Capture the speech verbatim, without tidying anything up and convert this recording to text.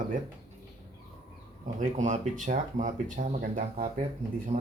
Kabit. Okay, kumapit siya, kumapit siya, maganda ang kapit, hindi siya.